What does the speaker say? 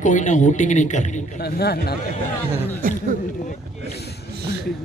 کوئی نہ ہوٹنگ نہیں کرنی۔